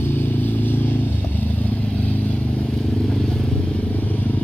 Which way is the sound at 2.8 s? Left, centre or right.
Centre.